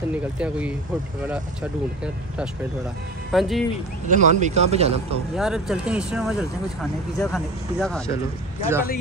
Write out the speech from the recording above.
निकलते हैं, कोई होटल वाला अच्छा ढूंढते हैं, रेस्टोरेंट वाला। हाँ जी रहमान भाई, कहाँ पे जाना बताओ? यार अब चलते हैं ईस्टर्न में, चलते हैं कुछ खाने, पिज़्ज़ा खाने, पिज़्ज़ा खा। चलो।